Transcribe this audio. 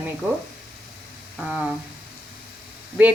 మీకు.